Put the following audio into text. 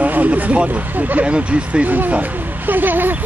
On the pot, the energy stays inside.